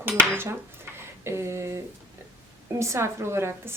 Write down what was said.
Kullanacağım. Misafir olarak da.